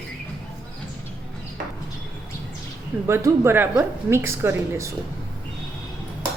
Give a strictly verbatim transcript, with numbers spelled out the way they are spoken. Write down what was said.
બધું બરાબર મિક્સ કરી લેશું.